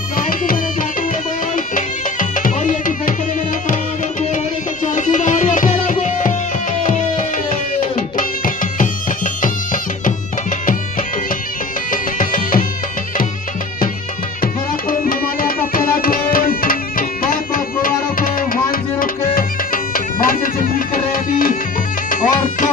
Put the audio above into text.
Side की तरफ जाते हुए बॉल और ये डिफेंड करने में नाकाम और गोल होने के चांसेस और ये पहला गोल। काराकोरम हिमालय का पहला गोल। बहुत बहुत मुबारक हो, 1-0 के मार्जिन से लीड कर रहे हैं अभी और।